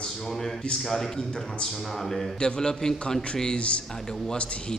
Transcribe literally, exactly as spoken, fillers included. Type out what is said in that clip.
Fiscale internazionale. Developing countries are the worst hit.